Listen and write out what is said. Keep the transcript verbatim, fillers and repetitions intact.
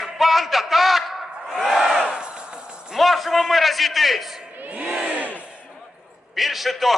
Банда, так? Можемо ми розійтись? Ні! Більше того,